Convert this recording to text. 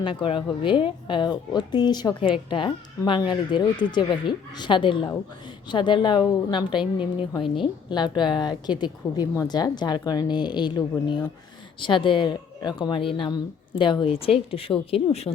রান্না করা হবে অতি শখের একটা বাঙালিদের ঐতিহ্যবাহী স্বাদের লাউ। স্বাদের লাউ নামটা এমনি এমনি হয়নি, লাউটা খেতে খুবই মজা, যার কারণে এই লোভনীয় স্বাদের রকমারি নাম দেওয়া হয়েছে। একটু শৌখিন ও।